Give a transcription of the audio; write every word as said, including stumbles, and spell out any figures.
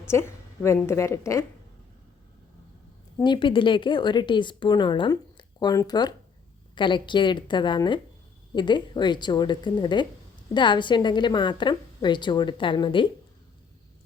വെന്ത് വരട്ടെ. ഇനിയിപ്പോൾ ഇതിലേക്ക് ഒരു ടീസ്പൂണോളം കോൺഫ്ലോർ കലക്കിയെടുത്തതാണ് ഇത് ഒഴിച്ചു കൊടുക്കുന്നത്. ഇത് ആവശ്യമുണ്ടെങ്കിൽ മാത്രം ഒഴിച്ചു കൊടുത്താൽ മതി.